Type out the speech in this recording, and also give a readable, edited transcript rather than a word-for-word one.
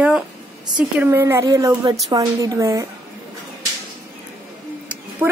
சீக்கிரமே நிறைய love birds வாங்கிடுவேன்.